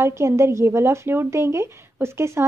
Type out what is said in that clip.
के अंदर ये वाला फ्लूइड देंगे, उसके साथ।